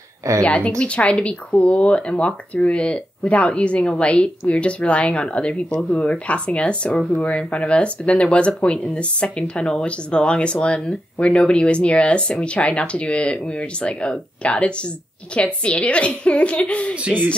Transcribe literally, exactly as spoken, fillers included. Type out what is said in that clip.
And yeah, I think we tried to be cool and walk through it without using a light. We were just relying on other people who were passing us or who were in front of us. But then there was a point in the second tunnel, which is the longest one, where nobody was near us, and we tried not to do it. And we were just like, oh God, it's just, you can't see anything. So you,